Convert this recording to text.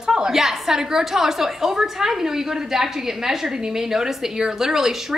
Taller. Yes, how to grow taller. So over time, you know, you go to the doctor, you get measured, and you may notice that you're literally shrinking.